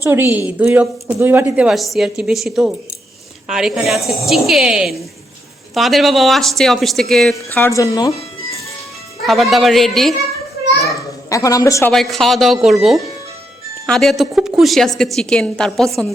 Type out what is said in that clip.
কচুরি দুই বাটিতে বাসছি আর কি, বেশি তো। আর এখানে আছে চিকেন। তো আদের বাবাও আসছে অফিস থেকে খাওয়ার জন্য। খাবার দাবার রেডি, এখন আমরা সবাই খাওয়া দাওয়া করব। আদিয়া তো খুব খুশি আজকে চিকেন তার পছন্দ।